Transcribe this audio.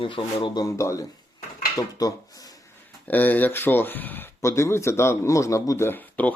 Що ми робимо далі. Тобто, якщо подивитися, да, можна буде трохи.